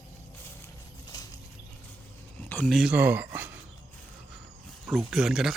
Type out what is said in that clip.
ต้นนี้ก็ ปลูกเดือนกรก